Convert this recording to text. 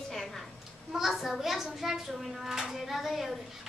Fahrenheit. Melissa, we have some sharks swimming around here. Now they